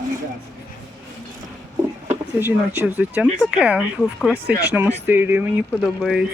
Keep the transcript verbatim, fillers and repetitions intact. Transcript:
Це жіноче взуття. Ну, таке в, в класичному стилі, мені подобається.